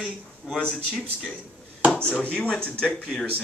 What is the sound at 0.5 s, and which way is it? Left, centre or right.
Speech, left.